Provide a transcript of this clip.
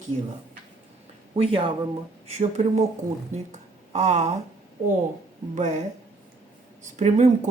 Тіла. Уявимо, що прямокутник АОБ з прямим